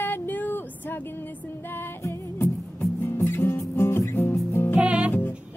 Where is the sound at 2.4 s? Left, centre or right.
Left.